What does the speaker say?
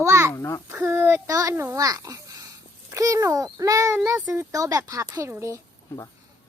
ว่า พี่น้องเนาะ คือโต๊ะหนูอ่ะ คือหนูแม่ซื้อโต๊ะแบบพับให้หนูดิ บ่